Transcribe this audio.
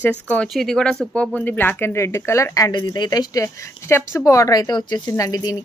చేసుకోవచ్చు. ఇది కూడా సూపర్ ఉంది, black and red colour. And ఇదైతే స్టెప్స్ బార్డర్ అయితే వచ్చేసిందండి దీనికి.